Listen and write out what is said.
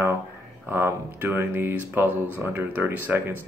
Doing these puzzles under 30 seconds.